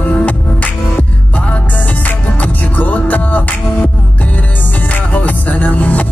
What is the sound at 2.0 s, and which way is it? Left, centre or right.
Music, left.